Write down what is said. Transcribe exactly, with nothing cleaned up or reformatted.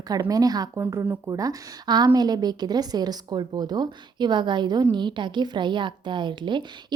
ಕಡಿಮೆನೇ ಹಾಕ್ಕೊಂಡ್ರೂ ಕೂಡ ಆಮೇಲೆ ಬೇಕಿದ್ದರೆ ಸೇರಿಸ್ಕೊಳ್ಬೋದು. ಇವಾಗ ಇದು ನೀಟಾಗಿ ಫ್ರೈ ಆಗ್ತಾ ಇರಲಿ.